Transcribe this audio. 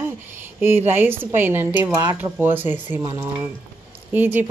ఈ రైస్ పైన అండి వాటర్ పోసేసి మనం ఈజీ.